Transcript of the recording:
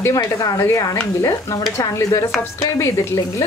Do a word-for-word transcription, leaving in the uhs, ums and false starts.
ആദ്യമായിട്ട് കാണുകയാണെങ്കിൽ നമ്മുടെ ചാനൽ ഇതുവരെ സബ്സ്ക്രൈബ് ചെയ്തിട്ടില്ലെങ്കിൽ